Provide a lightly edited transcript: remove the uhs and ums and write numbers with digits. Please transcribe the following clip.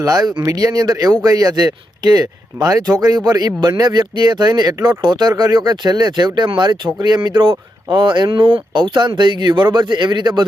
Live મીડિયાની અંદર એવું કહી રહ્યા છે કે મારી છોકરી ઉપર એ બંને વ્યક્તિએ થઈને એટલો ટોર્ચર કર્યો કે છેલ્લે છેવટે મારી છોકરીએ મિત્રો એમનું અવસાન થઈ ગયું, બરોબર છે. એવી રીતે બધું.